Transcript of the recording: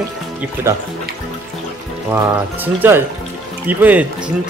이쁘다. 와, 진짜 이번에 진짜.